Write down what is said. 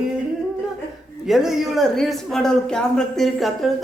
ಎಲ್ಲ ಇವಳ reels ಮಾಡೋಳು camera ತಿರುಗಿ.